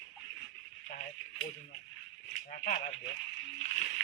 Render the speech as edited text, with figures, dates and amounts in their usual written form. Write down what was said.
Kahit kodung na. Raka ra de.